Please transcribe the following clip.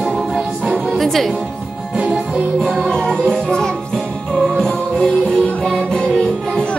Танцюй.